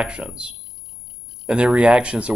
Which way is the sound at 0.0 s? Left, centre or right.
Centre.